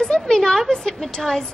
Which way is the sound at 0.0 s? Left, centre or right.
Centre.